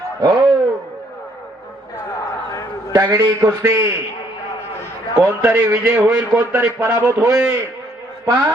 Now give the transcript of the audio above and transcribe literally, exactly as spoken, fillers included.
हो, तगडी कुस्ती. कोणतरी विजय होईल, कोणतरी पराभूत होईल.